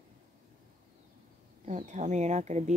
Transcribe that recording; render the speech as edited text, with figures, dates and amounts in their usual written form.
Don't tell me you're not going to be